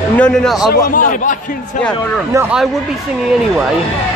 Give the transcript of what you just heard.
No, no, no. So am I, but I can tell you're drunk. No, I would be singing anyway.